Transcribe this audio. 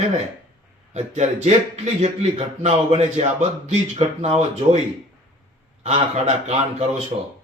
ને અત્યારે જેટલી જેટલી ઘટનાઓ બને છે, આ બધી જ ઘટનાઓ જોઈ આંખ આડા કાન કરો છો.